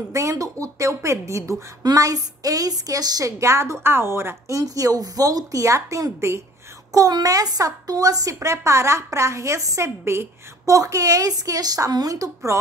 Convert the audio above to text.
Atendendo o teu pedido, mas eis que é chegado a hora em que eu vou te atender. Começa tu a se preparar para receber, porque eis que está muito próximo.